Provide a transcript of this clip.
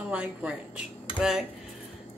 I like ranch, okay?